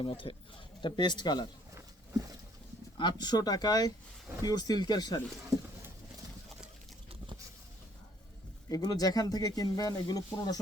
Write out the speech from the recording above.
মধ্যে এটা paste colour, 800 টাকায় পিওর সিল্কের শাড়ি। এগুলো যেখান থেকে কিনবেন এগুলো 1500।